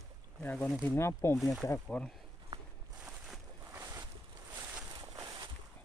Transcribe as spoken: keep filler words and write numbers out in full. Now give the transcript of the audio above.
E agora não vi nem uma pombinha até agora.